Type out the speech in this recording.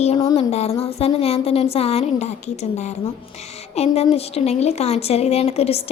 ചെയ്യണമെന്നുണ്ടായിരുന്നു. അവസാനം ഞാൻ തന്നെ ഒരു സാധനം ഉണ്ടാക്കിയിട്ടുണ്ടായിരുന്നു. എന്താണെന്ന് വെച്ചിട്ടുണ്ടെങ്കിൽ കാണിച്ചു തരാം. ഇത് കണക്കൊരു.